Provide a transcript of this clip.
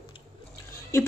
ఇప్పుడు.